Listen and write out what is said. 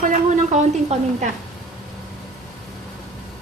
Ko lang ho ng kaunting paminta.